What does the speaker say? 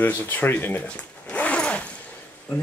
There's a treat in it.